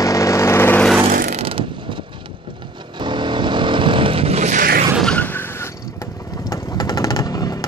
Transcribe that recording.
(no speech)